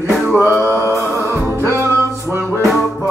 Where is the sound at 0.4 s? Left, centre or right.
Left.